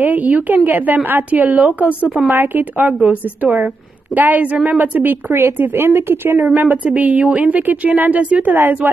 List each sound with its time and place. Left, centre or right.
0.0 s speech: right
1.9 s a woman's voice: left
2.3 s speech: right
5.6 s speech: right